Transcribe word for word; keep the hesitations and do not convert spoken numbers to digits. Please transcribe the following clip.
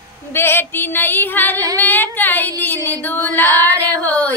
बेटी नैहर में कैलिन दुलार हो।